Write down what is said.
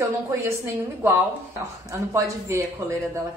Eu não conheço nenhuma igual. Ela não pode ver a coleira dela.